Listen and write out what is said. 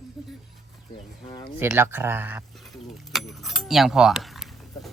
เสร็จแล้วครับ ยังพอ